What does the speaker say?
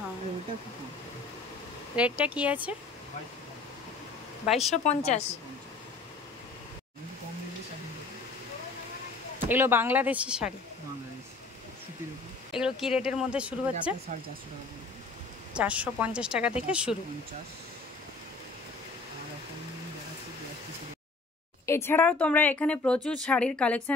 রেটটা কি আছে? 2250। এগুলো বাংলাদেশি শাড়ি। বাংলাদেশ সুতির উপর। এগুলো কি রেটের মধ্যে শুরু হচ্ছে? 450 টাকা পড়বে। 450 টাকা থেকে শুরু। 50। আর এখন দেখাচ্ছি। এছাড়াও তোমরা এখানে প্রচুর শাড়ির কালেকশন।